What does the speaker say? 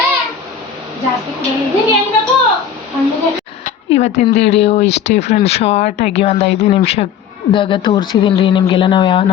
ಜಾಸ್ತಿ. ನಿಂಗೆ ಹೆಂಗ್ ಬೇಕು? ಇವತ್ತಿನ ವಿಡಿಯೋ ಇಷ್ಟೇ ಫ್ರೆಂಡ್ಸ್. ಶಾರ್ಟಾಗಿ ಒಂದು 5 ನಿಮಿಷದಾಗ ತೋರಿಸಿದ್ದೀನಿ ರೀ ನಿಮಗೆಲ್ಲ. ನಾವು ಯಾವ.